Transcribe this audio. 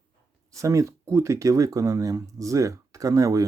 Самі кутики виконані з тканевої.